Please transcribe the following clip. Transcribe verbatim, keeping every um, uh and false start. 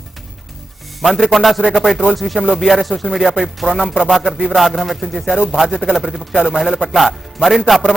మంత్రి కొండా సురేఖపై ట్రోల్స్ విషయంలో BRS social మీడియాపై Ponnam Prabhakar తీవ్ర ఆగ్రహం వ్యక్తం చేశారు. బాధ్యత గల ప్రతిపక్షాలు మహిళల పట్ల మరింత అప్రమత్తంగా.